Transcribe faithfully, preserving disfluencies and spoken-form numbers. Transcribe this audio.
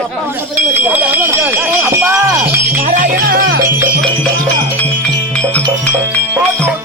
அப்பா நாராயணா.